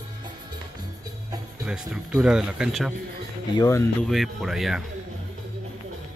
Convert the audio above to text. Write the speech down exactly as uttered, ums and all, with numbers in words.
La estructura de la cancha. Y yo anduve por allá.